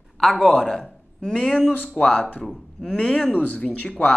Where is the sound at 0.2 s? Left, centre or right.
Centre.